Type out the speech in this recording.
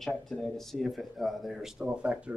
Check today to see if they are still affected.